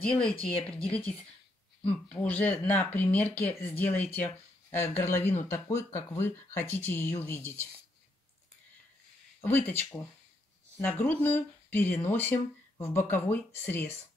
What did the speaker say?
Делаете и определитесь уже на примерке, сделайте горловину такой, как вы хотите ее видеть. Выточку нагрудную переносим в боковой срез.